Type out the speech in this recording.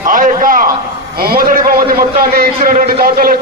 ఆ యొక్క మొదటి బహుమతి మొత్తాన్ని ఇచ్చినటువంటి దాతలు.